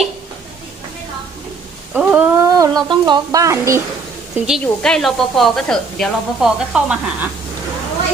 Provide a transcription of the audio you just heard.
เออ เราต้องล็อกบ้านดิ ถึงจะอยู่ใกล้รปภก็เถอะ เดี๋ยวรปภก็เข้ามาหา